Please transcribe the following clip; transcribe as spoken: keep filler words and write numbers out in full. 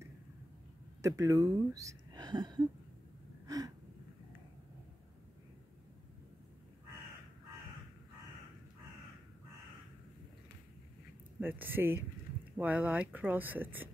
The blues. Let's see while I cross it.